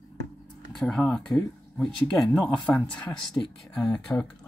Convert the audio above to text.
Kohaku, which again, not a fantastic Kohaku.